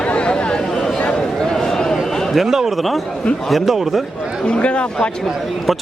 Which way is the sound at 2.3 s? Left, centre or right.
Centre.